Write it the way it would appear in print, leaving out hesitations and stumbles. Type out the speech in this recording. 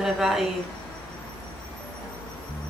الكهربائية.